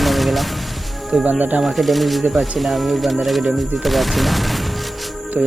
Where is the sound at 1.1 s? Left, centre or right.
Right.